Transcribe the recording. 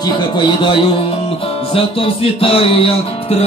Тихо поедаю, зато взлетаю я в.